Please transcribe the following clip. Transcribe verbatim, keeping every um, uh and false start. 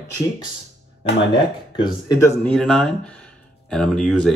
Cheeks and my neck, because it doesn't need an iron. And I'm gonna use a